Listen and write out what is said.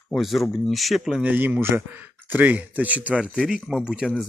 Ось зроблені щеплення, їм уже 3 та 4 рік, мабуть, я не знаю.